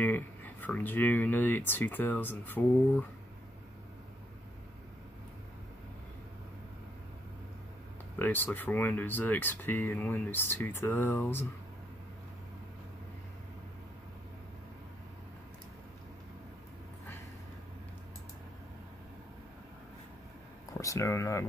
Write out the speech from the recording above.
From June 8, 2004. Basically for Windows XP and Windows 2000. Of course, no, I'm not